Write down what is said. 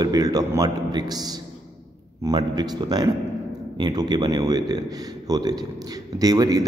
Built of mud bricks. Mud bricks होता है ना, ईंटों के बने हुए थे, होते थे। They were.